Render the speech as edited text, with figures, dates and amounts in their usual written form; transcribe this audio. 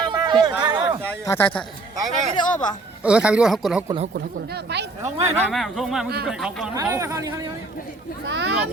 ถ่ายถ่ายถ่าย ถ่ายวิดีโอบ่ เออถ่ายวิดีโอเขากดเขากดเขากดเขากด ไป มามาส่งมามึงจะไปเขาก่อนเขา